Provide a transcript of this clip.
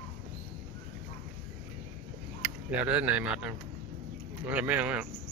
Leo tới này mệt rồi. Nó là mấy ăn.